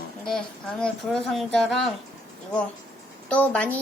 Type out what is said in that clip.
근데 다음에 불상자랑 이거 또 많이.